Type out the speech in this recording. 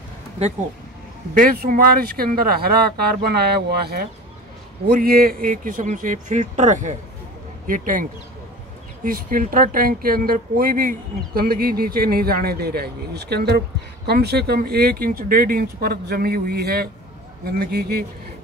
देखो बेशुमार इसके अंदर हरा कार्बन आया हुआ है और ये एक किस्म से फिल्टर है ये टैंक। इस फिल्टर टैंक के अंदर कोई भी गंदगी नीचे नहीं जाने दे रहा है। इसके अंदर कम से कम 1 इंच 1.5 इंच पर जमी हुई है गंदगी की।